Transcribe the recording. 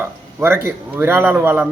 వరకు విరాళాలు వాళ్ళ.